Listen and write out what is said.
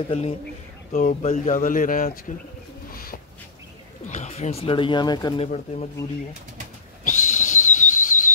कर ली तो बल ज़्यादा ले रहे हैं आजकल। फ्रेंड्स लड़ाइयाँ में करने पड़ते हैं, मजबूरी है।